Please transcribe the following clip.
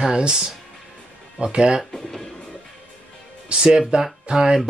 Hands, okay, save that time.